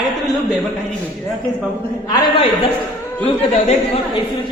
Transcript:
আগে তুমি লুক দাও, এবার কাহিনী কইতেছি। আরে ভাই, জাস্ট লুক দাও, দেখ তোমার।